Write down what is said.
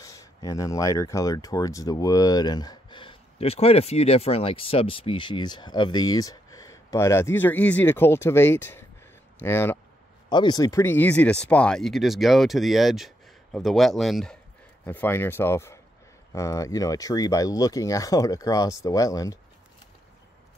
and then lighter colored towards the wood. And there's quite a few different like subspecies of these, but these are easy to cultivate and obviously pretty easy to spot. You could just go to the edge of the wetland and find yourself, you know, a tree by looking out across the wetland.